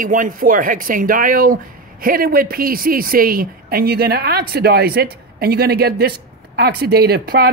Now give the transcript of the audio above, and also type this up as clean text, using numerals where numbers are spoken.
1,4-hexanediol, hit it with PCC, and you're going to oxidize it, and you're going to get this oxidative product.